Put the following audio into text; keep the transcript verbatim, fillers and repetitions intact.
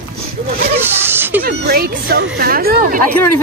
It breaks so fast. I can already.